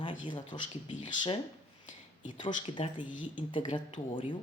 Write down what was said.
їла трошки більше і трошки дати їй інтеграторів.